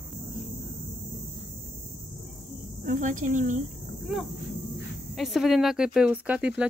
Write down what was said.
Nu face nimic? Nu. Hai să vedem dacă pe uscat îi place.